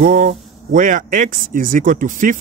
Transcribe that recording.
Go where x is equal to 50.